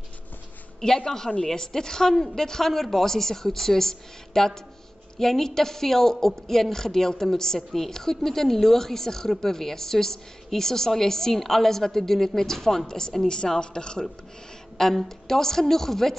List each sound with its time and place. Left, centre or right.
0.7 s a woman's voice: centre
15.0 s a woman's voice: centre